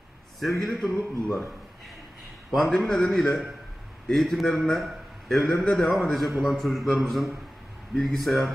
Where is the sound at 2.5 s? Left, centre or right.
Centre.